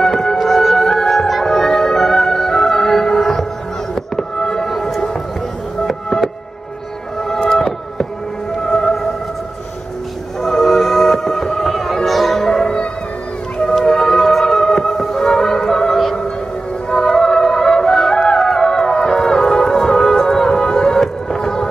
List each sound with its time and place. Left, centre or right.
0.0 s music: centre
7.4 s fireworks: centre
8.6 s music: centre
10.4 s music: centre
12.4 s music: centre
13.8 s music: centre
15.9 s music: centre
21.4 s a sound: centre